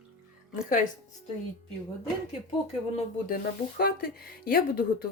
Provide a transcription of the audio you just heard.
Нехай стоїть півгодинки, поки воно буде набухати, я буду готувати.